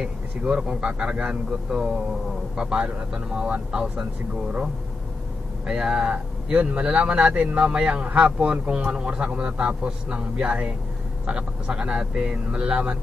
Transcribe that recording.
Siguro kung kakargahan ko to, papalo na to ng mga 1,000 siguro. Kaya yun, malalaman natin mamayang hapon kung anong oras ako matatapos ng biyahe. Saka natin malalaman.